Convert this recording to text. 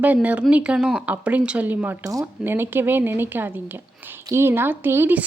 நிர்ணயிக்கணும் அப்படின்னு சொல்லி மட்டும் நினைக்கவே நினைக்காதீங்க. ஏன்னா தேடி.